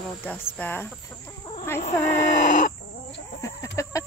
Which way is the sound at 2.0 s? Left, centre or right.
Left.